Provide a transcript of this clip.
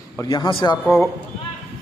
और यहाँ से आपको।